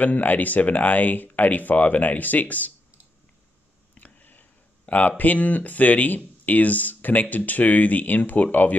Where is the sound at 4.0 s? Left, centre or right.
Left.